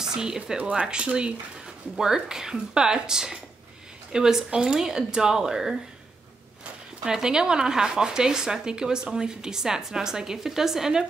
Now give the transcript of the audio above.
See if it will actually work, but it was only $1. And I think I went on half off day, so I think it was only 50 cents. And I was like, if it doesn't end up